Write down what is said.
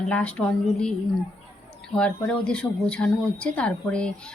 Last অঞ্জলি হওয়ার পরে ওদের সব গোছানো হচ্ছে। তারপরে।